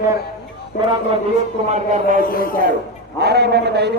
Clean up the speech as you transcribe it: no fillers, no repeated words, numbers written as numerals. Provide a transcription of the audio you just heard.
కురాకుల దిలీప్ కుమార్ గారు బహుకరించారు. ఆరో బహుమతి 5.